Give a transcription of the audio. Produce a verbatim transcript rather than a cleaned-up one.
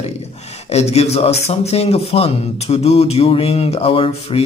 It gives us something fun to do during our free.